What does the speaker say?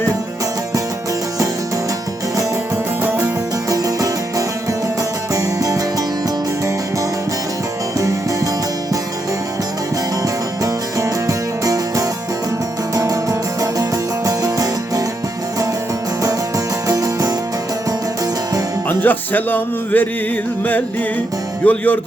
Ancak selam verilmeli, yol.